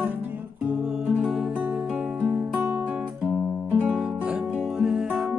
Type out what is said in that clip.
Nel mio cuore. Amore, amore.